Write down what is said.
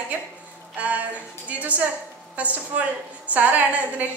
Jeethu sir, first of all സാറാണ് ഇതിനെ.